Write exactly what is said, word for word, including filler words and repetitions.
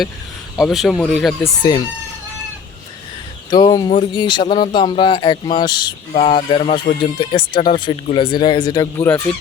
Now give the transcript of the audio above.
অবশ্যই মুরগির ক্ষেত্রে সেম। তো মুরগি সাধারণত আমরা এক মাস বা দেড় মাস পর্যন্ত স্টার্টার ফিডগুলো, যেটা যেটা গুঁড়া ফিড।